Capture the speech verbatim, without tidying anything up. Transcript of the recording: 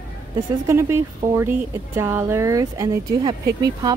This is gonna be forty dollars, and they do have Pikmi Pop.